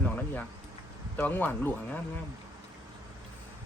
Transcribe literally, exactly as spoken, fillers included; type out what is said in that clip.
น้องนักยา แต่ว่าง่วนหลวงงามงาม